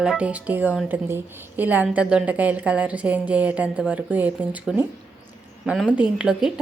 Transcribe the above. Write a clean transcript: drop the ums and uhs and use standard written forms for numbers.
టేస్టీగా ఉంటుంది. ఇలా అంతా దొండకాయల కలర్ చేంజ్ అయ్యేటంత వరకు వేపించుకుని మనము దీంట్లోకి.